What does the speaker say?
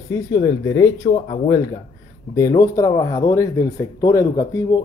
Ejercicio del derecho a huelga de los trabajadores del sector educativo.